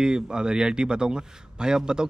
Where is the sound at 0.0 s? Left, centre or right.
Right.